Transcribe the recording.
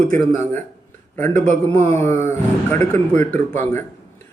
ஊற்றிருந்தாங்க. ரெண்டு பக்கமும் கடுக்கன் போயிட்டு இருப்பாங்க.